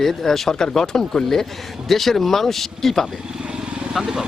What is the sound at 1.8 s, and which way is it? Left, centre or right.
A man's voice, centre.